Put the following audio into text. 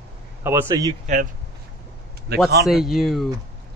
How about say you, Kev? What say you?